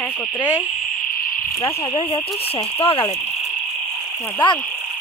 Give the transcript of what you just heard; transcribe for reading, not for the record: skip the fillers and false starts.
Já encontrei. Graças a Deus deu tudo certo. Ó, galera. Uma d'água.